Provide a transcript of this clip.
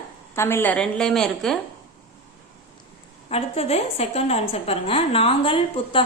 தமிழில் ரெண்டுலேயுமே இருக்குது. அடுத்தது செகண்ட் ஆன்சர் பாருங்கள். நாங்கள் புத்தகம்.